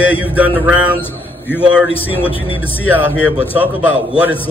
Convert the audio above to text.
You've done the rounds. You've already seen what you need to see out here, but talk about what it's